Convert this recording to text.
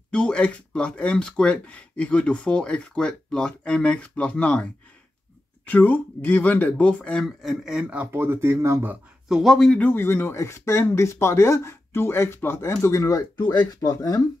2x plus m squared equal to 4x squared plus mx plus 9. True, given that both m and n are positive number. So what we need to do, we're going to expand this part here, 2x plus m. So we're going to write 2x plus m.